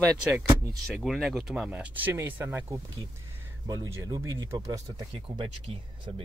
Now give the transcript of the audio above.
Kubeczek, nic szczególnego. Tu mamy aż 3 miejsca na kubki, bo ludzie lubili po prostu takie kubeczki sobie.